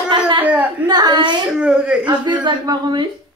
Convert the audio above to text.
Schwöre. Nein. Ich schwöre, ich Aber sag, warum ich?